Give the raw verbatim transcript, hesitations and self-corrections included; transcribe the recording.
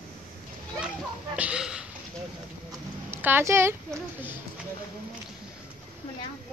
कहाँ से?